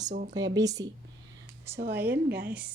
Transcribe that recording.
So, kaya busy. So, ayan guys.